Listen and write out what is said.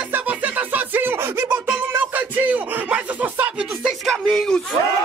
Você tá sozinho, me botou no meu cantinho, mas eu sou sábio dos seis caminhos.